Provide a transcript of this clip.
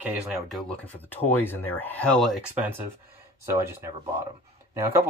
Occasionally I would go looking for the toys, and they were hella expensive, so I just never bought them. Now, a couple